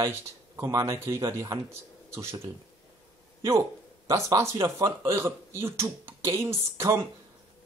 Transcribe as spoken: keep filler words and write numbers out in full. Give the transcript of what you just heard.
Commander Krieger die Hand zu schütteln. Jo, das war's wieder von eurem YouTube Gamescom.